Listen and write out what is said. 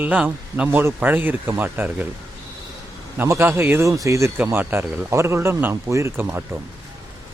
நம்மோடு பழகியிருக்க மாட்டார்கள், நமக்காக எதுவும் செய்திருக்க மாட்டார்கள், அவர்களுடன் நாம் போயிருக்க மாட்டோம்.